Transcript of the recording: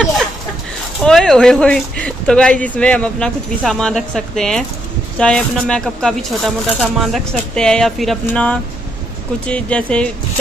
ओए ओए ओए। तो गाइस इसमें हम अपना कुछ भी सामान रख सकते हैं, चाहे अपना मेकअप का भी छोटा मोटा सामान रख सकते हैं या फिर अपना कुछ जैसे।